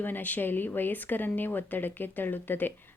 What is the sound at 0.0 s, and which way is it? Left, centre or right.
Speech, left.